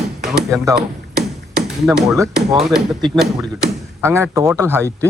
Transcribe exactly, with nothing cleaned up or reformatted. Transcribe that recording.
നമുക്ക് എന്താവും? ഇതിന്റെ മുകളിൽ കോൺക്രീറ്റിന്റെ തിക്നെസ് കൂടി കിട്ടും. അങ്ങനെ ടോട്ടൽ ഹൈറ്റ്.